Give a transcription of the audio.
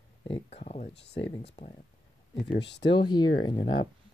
A college savings plan. If you're still here and you're not